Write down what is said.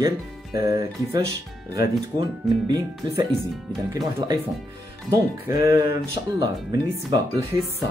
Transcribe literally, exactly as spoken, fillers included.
ديال آه كيفاش غادي تكون من بين الفائزين. إذا كاين واحد الايفون. Donc آه ان شاء الله بالنسبة للحصه.